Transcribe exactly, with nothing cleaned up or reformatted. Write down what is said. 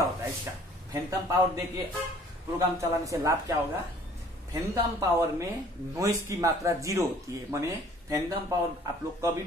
होता है इसका? फैंटम पावर देके प्रोग्राम चलाने से लाभ क्या होगा? फैंटम पावर में नॉइस की मात्रा जीरो होती है, माने फैंटम पावर आप लोग कभी।